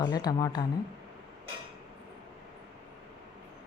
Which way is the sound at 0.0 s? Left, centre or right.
Centre.